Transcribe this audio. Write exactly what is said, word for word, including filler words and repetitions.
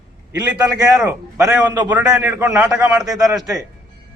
ಇಲ್ಲಿ ತನಕ ಯಾರು ಬರೇ ಒಂದು ಬುರುಡೆ ಹಿಡ್ಕೊಂಡು ನಾಟಕ ಮಾಡ್ತಿದ್ದಾರೆ ಅಷ್ಟೇ.